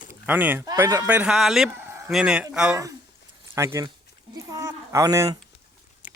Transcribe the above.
เอานี่ไปทาลิปนี่เอา หากิน เอาหนึ่ง